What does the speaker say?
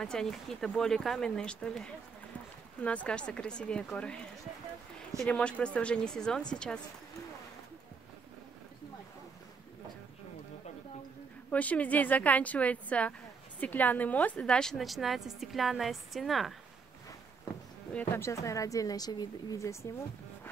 Хотя они какие-то более каменные, что ли. У нас, кажется, красивее горы. Или, может, просто уже не сезон сейчас. В общем, здесь заканчивается стеклянный мост, и дальше начинается стеклянная стена. Я там сейчас, наверное, отдельно еще видео сниму.